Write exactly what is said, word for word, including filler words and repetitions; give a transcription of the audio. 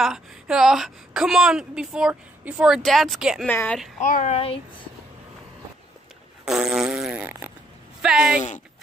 Uh, come on before before dads get mad. All right. Fag.